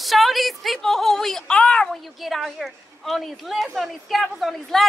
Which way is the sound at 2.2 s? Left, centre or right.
Centre.